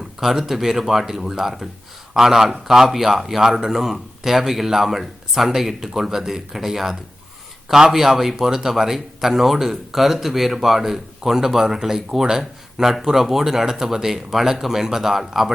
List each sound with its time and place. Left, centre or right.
0.2 s speech: centre